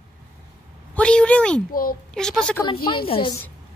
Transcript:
What are you doing? Well, you're supposed to come and find us.